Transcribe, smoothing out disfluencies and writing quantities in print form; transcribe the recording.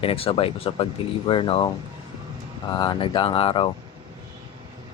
Pinagsabay ko sa pag-deliver noong nagdaang araw.